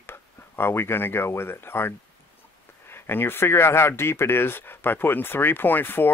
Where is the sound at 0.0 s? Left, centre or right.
Left.